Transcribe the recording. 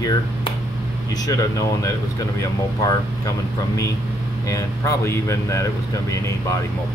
Here, you should have known that it was going to be a Mopar coming from me, and probably even that it was going to be an A-body Mopar.